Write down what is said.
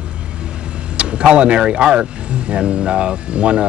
Culinary art, and one